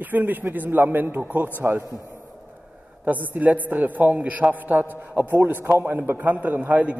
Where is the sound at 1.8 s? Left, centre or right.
Left.